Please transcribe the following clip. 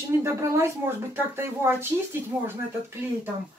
Не добралась, может быть, как-то его очистить можно, этот клей там.